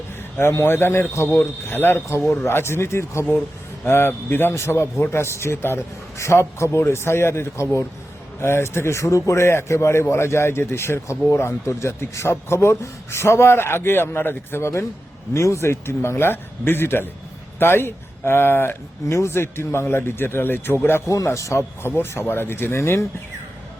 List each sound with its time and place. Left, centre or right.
0.3 s a man's voice: left
15.3 s a man's voice: left
19.0 s a man's voice: left
21.1 s a man's voice: left
21.8 s a man's voice: left